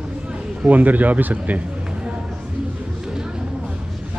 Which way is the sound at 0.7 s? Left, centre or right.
Right.